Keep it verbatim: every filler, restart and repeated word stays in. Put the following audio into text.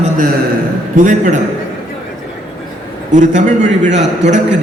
அந்த புகைப்படம் ஒரு தமிழ் மொழி விழா தொடக்க.